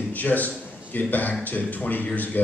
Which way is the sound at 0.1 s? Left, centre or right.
Left.